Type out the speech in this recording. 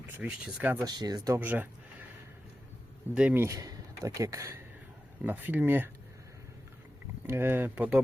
Oczywiście zgadza się, jest dobrze. Dymi, tak jak na filmie. Podobno.